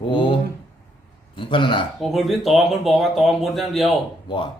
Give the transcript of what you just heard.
โอ้ ของเพิ่นน่ะ ของเพิ่นมีตอง เพิ่นบอกว่าตองบนอย่างเดียว บ่